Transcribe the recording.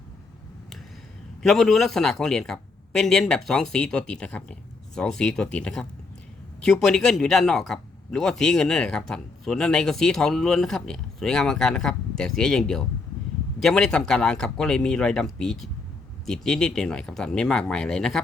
เรามาดูลักษณะของเหรียญครับ เป็นเหรียญแบบสองสีตัวติดนะครับเนี่ยสองสีตัวติดนะครับ คิวเปอร์นิเกิลอยู่ด้านนอกครับหรือว่าสีเงินนั่นแหละครับท่านส่วนด้านในก็สีทองล้วนนะครับเนี่ยสวยงามเหมือนกันนะครับ แต่เสียอย่างเดียว ยังไม่ได้ทำการล้างครับก็เลยมีรอยดำปี ติดนิดๆหน่อยๆครับท่านไม่มากมายอะไรนะครับ